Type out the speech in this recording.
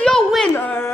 Your winner.